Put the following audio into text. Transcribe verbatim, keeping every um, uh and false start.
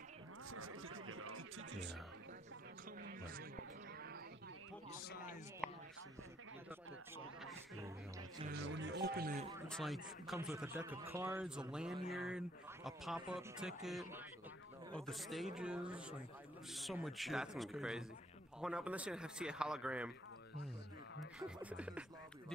Yeah. Book-size boxes. And when you open it, it's like it comes with a deck of cards, a lanyard, a pop-up ticket of the stages, like so much shit. That's gonna be crazy. I want to open this shit and have see a hologram. Hmm.